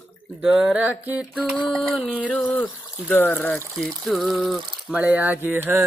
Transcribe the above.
ದೊರಕಿತು ನೀರು ದೊರಕಿತು ಮಳೆಯಾಗಿ.